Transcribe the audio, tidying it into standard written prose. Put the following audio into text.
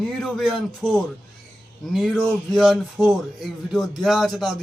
নিউরোবিয়ন 4, নিউরোবিয়ন 4 এই ভিডিও দেওয়া আছে, তাও।